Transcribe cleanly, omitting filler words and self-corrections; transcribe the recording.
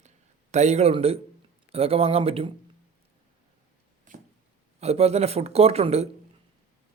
തൈകളുണ്ട്, അതൊക്കെ വാങ്ങാൻ പറ്റും. അതുപോലെ തന്നെ ഫുഡ് കോർട്ടുണ്ട്.